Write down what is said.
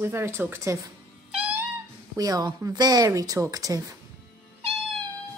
We're very talkative. We are very talkative.